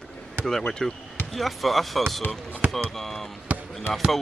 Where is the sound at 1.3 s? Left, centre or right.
Centre.